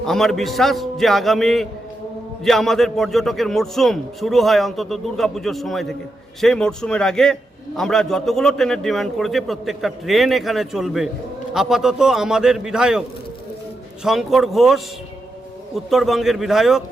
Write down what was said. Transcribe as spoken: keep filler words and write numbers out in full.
আমার বিশ্বাস যে আগামী যে আমাদের পর্যটকের মরশুম শুরু হয় অন্তত দুর্গাপুজোর সময় থেকে, সেই মরশুমের আগে আমরা যতগুলো ট্রেনের ডিমান্ড করেছি প্রত্যেকটা ট্রেন এখানে চলবে। আপাতত আমাদের বিধায়ক শঙ্কর ঘোষ, উত্তরবঙ্গের বিধায়ক।